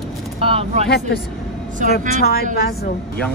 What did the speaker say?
Oh, right. Peppers for Thai basil. Young.